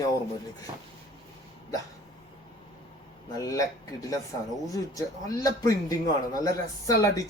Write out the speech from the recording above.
ഓർമ്മ വരുന്നത്. ഇതാ നല്ല കിടിലൻ സാധനം, നല്ല പ്രിന്റിംഗ് ആണ്, നല്ല രസമുള്ള.